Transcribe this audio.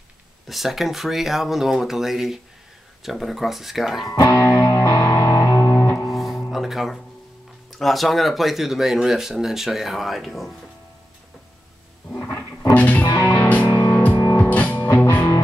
The second Free album, the one with the lady jumping across the sky on the cover. So I'm going to play through the main riffs and then show you how I do them.